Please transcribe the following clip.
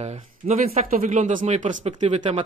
No więc tak to wygląda z mojej perspektywy temat.